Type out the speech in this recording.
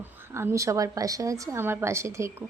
আমি সবার পাশে আছি, আমার পাশে থেকো।